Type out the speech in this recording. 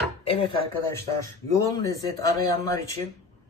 Evet arkadaşlar, yoğun lezzet arayanlar için.